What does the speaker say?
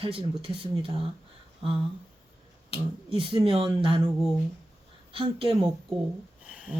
살지는 못했습니다. 있으면 나누고 함께 먹고.